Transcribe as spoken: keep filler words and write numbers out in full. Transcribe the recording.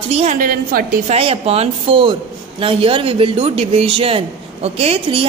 three hundred forty-five upon four. Now here we will do division. Okay, three.